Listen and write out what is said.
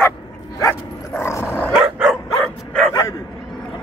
Baby.